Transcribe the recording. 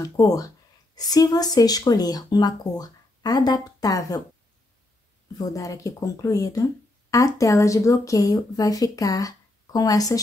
Cor. Se você escolher uma cor adaptável, vou dar aqui concluído, a tela de bloqueio vai ficar com essas.